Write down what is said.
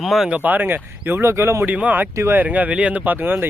அம்மா இங்கே பாருங்க, எவ்வளோக்கு எவ்வளோ முடியுமோ ஆக்டிவாக இருங்க. வெளியே வந்து பார்த்துங்கன்னா இந்த